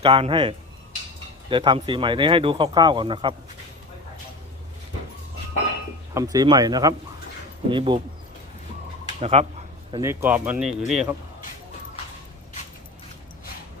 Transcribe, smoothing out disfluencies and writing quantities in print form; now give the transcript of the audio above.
การให้ เดี๋ยวทำสีใหม่นี้ให้ดูคร่าวๆก่อนนะครับ ทำสีใหม่นะครับ มีบุบ นะครับอันนี้กรอบมันนี่อยู่นี่ครับ